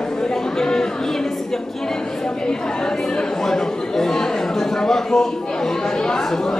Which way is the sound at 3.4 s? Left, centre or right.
Centre.